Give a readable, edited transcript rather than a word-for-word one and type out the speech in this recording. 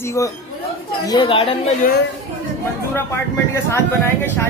को ये गार्डन में जो है मंजूर अपार्टमेंट के साथ बनाएंगे।